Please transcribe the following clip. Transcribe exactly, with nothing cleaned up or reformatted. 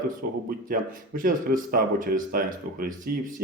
Свого буття, бо через Христа, або через таїнство Христі, всі.